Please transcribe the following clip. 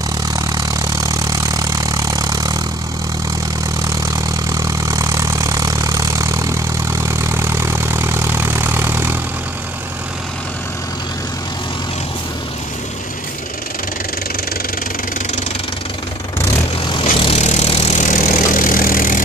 (no speech)